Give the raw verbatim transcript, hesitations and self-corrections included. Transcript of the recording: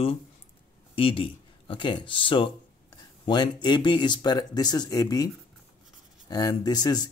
E D. Okay, so when A B is par this is A B and this is